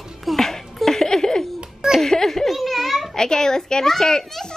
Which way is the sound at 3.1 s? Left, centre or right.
Left.